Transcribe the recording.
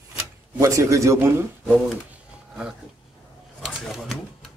Bwat se kredi yo pou nou? Bon, bon. Ah, ok. Sa se avan nou.